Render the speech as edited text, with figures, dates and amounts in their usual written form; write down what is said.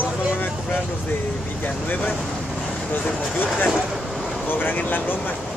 Loma van a cobrar los de Villanueva, los de Moyutla, cobran en la Loma.